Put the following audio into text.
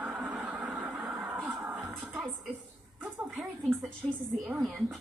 Hey, guys, if Principal Perry thinks that Chase is the alien,